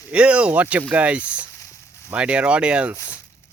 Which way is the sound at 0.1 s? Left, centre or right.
Centre.